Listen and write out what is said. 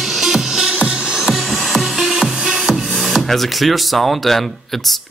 Has a clear sound and it's